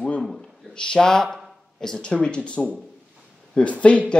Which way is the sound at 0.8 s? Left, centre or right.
Centre.